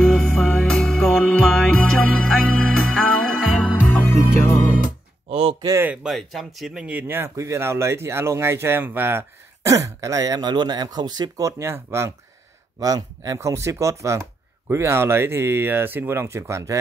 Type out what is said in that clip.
Phai còn mãi trong anh áo em học trò. Ok, 790.000 nhá. Quý vị nào lấy thì alo ngay cho em. Và cái này em nói luôn là em không ship code nhá. Vâng. Vâng, em không ship code. Vâng. Quý vị nào lấy thì xin vui lòng chuyển khoản cho em.